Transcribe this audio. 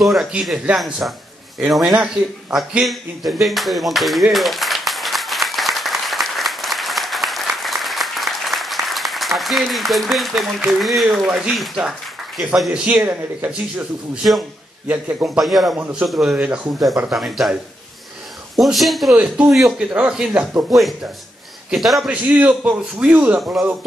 Aquiles Lanza, en homenaje a aquel intendente de Montevideo, aquel intendente de Montevideo batllista que falleciera en el ejercicio de su función y al que acompañáramos nosotros desde la Junta Departamental. Un centro de estudios que trabaje en las propuestas, que estará presidido por su viuda, por la doctora.